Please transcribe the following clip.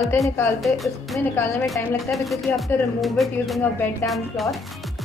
निकालते इसमें निकालने में टाइम लगता है because you have to remove it using a wet damp cloth.